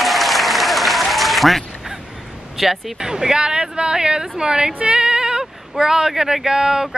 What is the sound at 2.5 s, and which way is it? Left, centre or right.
Speech, centre.